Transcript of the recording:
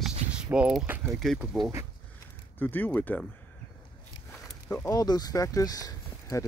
Small and capable to deal with them. So all those factors had